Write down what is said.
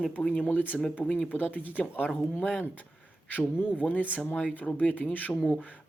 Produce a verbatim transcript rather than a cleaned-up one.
Вони повинні молитися, ми повинні подати дітям аргумент, чому вони це мають робити. В іншому